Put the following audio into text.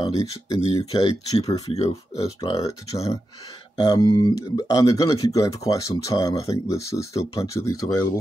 each in the UK, cheaper if you go direct to China. And they're going to keep going for quite some time. I think there's still plenty of these available.